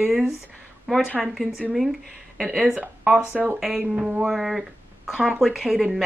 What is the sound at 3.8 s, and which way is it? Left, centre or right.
Speech, centre.